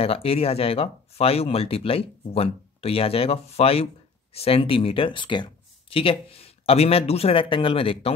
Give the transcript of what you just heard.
Area आ जाएगा 5 multiply 1, तो ये आ जाएगा 5 सेंटीमीटर स्क्वायर। ठीक है, अभी मैं दूसरे रेक्टेंगल में देखता हूँ।